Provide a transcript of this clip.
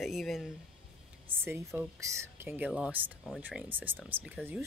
Even city folks can get lost on train systems because usually.